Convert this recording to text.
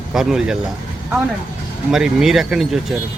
కర్నూలు జిల్లా. అవునండి. మరి మీరు ఎక్కడి నుంచి వచ్చారు?